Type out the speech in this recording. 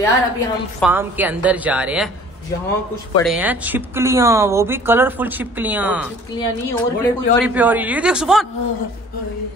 यार अभी हम फार्म के अंदर जा रहे हैं, यहाँ कुछ पड़े हैं छिपकलियां, वो भी कलरफुल छिपकलियां। छिपकलियां नहीं और बड़े प्यारी प्यारी। ये देख सुभान।